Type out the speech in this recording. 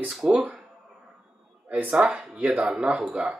इसको ऐसा ये डालना होगा।